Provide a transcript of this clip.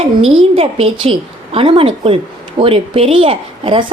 நீண்ட பேச்சு அனுமனுக்குள் ஒரு பெரிய ரச.